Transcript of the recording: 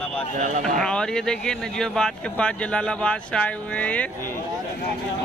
और ये देखिए नजीबाबाद के पास जलालाबाद से आए हुए हैं ये।